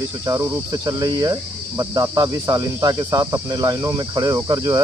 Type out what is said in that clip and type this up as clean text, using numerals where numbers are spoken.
सुचारू रूप से चल रही है। मतदाता भी शालीनता के साथ अपने लाइनों में खड़े होकर जो है।